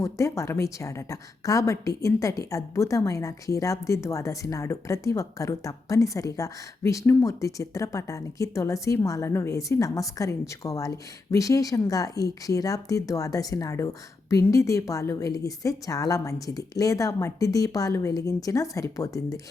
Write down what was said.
మూర్తే వరమిచ్చాడట. కాబట్టి ఇంతటి అద్భుతమైన క్షీరాబ్ది ద్వాదశి నాడు ప్రతి ఒక్కరూ తప్పనిసరిగా విష్ణుమూర్తి చిత్రపటానికి తులసిమాలను వేసి నమస్కరించుకోవాలి. విశేషంగా ఈ క్షీరాబ్ది ద్వాదశి నాడు పిండి దీపాలు వెలిగిస్తే చాలా మంచిది, లేదా మట్టి దీపాలు వెలిగించినా సరిపోతుంది.